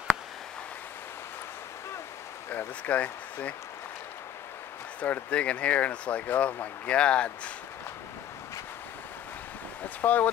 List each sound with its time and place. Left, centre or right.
2.9 s speech: left
5.0 s speech: left
10.0 s speech: left